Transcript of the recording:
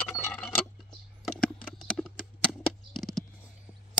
(no speech)